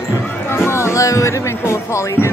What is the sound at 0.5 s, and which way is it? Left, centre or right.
Music, left.